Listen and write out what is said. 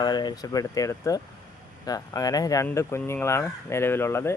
അവരെ രക്ഷപ്പെടുത്തിയെടുത്ത്. അങ്ങനെ 2 കുഞ്ഞുങ്ങളാണ് നിലവിലുള്ളത്.